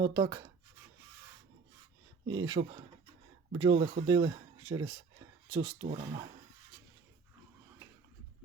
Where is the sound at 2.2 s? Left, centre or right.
Centre.